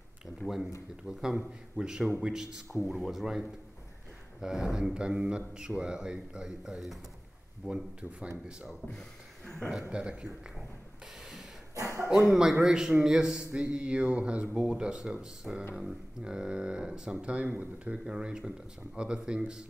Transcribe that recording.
And when it will come, will show which school was right. And I'm not sure I want to find this out that acutely. On migration, yes, the EU has bought ourselves some time with the Turkey arrangement and some other things.